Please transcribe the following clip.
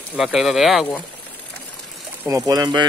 La caída de agua. Como pueden ver,